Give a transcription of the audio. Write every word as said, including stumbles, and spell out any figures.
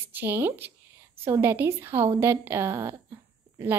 Change. So that is how that uh,